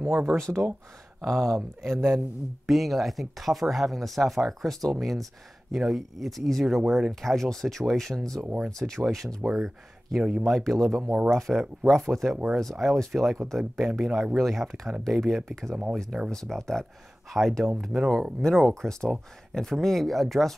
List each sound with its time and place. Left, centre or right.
0.0 s speech: right
0.4 s speech: right
1.2 s speech: centre
10.6 s speech: centre
18.4 s speech: centre